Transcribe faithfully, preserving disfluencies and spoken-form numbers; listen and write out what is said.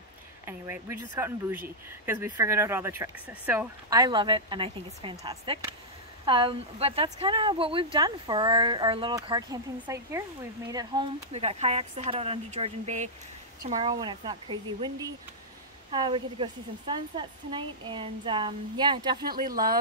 Anyway, we just gotten bougie because we figured out all the tricks. So I love it and I think it's fantastic. Um, but that's kind of what we've done for our, our little car camping site here. We've made it home. We got kayaks to head out onto Georgian Bay tomorrow when it's not crazy windy. Uh, we get to go see some sunsets tonight, and um, yeah, definitely love.